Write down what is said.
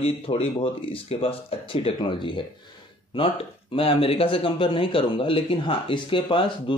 थोड़ी बहुत इसके पास अच्छी टेक्नोलॉजी है। नॉट मैं अमेरिका से कंपेयर नहीं करूंगा, लेकिन हाँ इसके पास।